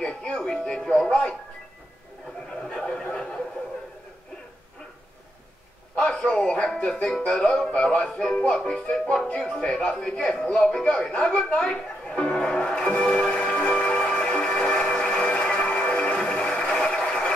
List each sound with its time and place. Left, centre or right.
0.0 s music: centre
0.9 s speech: centre
2.6 s a sound: centre
5.9 s music: centre
7.7 s speech: left
10.5 s music: centre
16.5 s a sound: centre